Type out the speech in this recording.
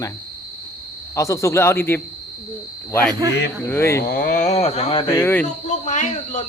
นะเอาสุกๆหรือเอาดิบๆไว้ ดิบ เฮ้ย โอ้แสดงว่าได้ เฮ้ย ลูกไม้หล่น